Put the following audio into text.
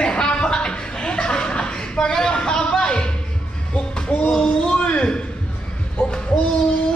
Haba eh. Pag ano, haba eh. Uy! Uy!